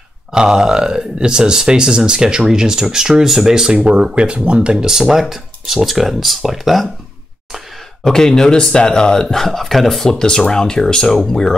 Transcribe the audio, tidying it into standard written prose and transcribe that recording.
It says faces and sketch regions to extrude. So basically we have one thing to select. So let's go ahead and select that. Okay, notice that I've kind of flipped this around here. So we're